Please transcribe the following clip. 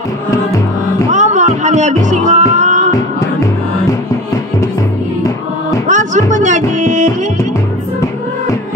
O mol hamya bisingo. Uansugwi naidi.